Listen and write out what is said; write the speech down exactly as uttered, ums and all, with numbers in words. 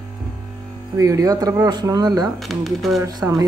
Video അത്ര പ്രൊഫഷണലൊന്നുമല്ല, എനിക്കിപ്പോൾ സമയം.